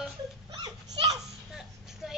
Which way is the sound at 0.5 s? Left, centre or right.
Right.